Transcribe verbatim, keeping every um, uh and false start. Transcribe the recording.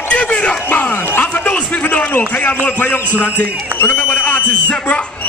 Give it up, man. And for those people don't know, because you have all for youngsters and thing. You remember the artist Zebra?